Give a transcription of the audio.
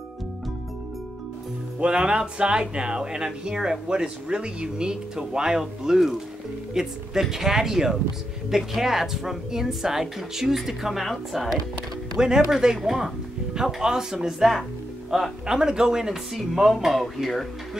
Well, I'm outside now, and I'm here at what is really unique to WildBlue. It's the catios. The cats from inside can choose to come outside whenever they want. How awesome is that? I'm gonna go in and see Momo here, who's